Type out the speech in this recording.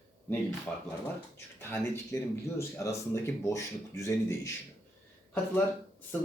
Ne gibi farklar var? Çünkü taneciklerin biliyoruz ki arasındaki boşluk düzeni değişiyor. Katılar sıvı.